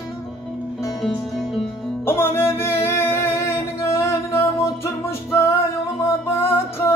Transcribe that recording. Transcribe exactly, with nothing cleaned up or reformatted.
Aman evin önüne oturmuş da yoluma bakar.